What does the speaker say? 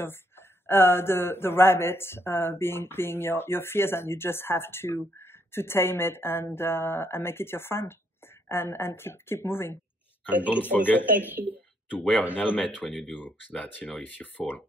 Of the rabbit being your fears, and you just have to tame it and make it your friend and keep moving. And don't forget to wear an helmet when you do that, you know, if you fall.